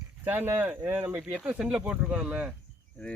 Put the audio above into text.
சரிண்ணே, நம்ம இப்போ எத்தனை சென்டில் போட்டிருக்கோம் நம்ம? இது?